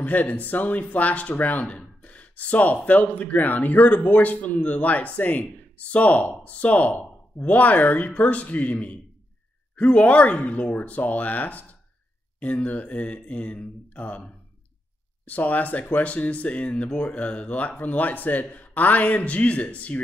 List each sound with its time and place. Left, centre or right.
0.0 s speech: left